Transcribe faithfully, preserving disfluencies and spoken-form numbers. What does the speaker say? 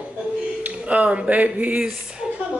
Um, babe, he's.